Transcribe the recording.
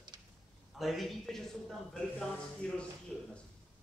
Ale vidíte, že jsou tam velikánský rozdíly mezi.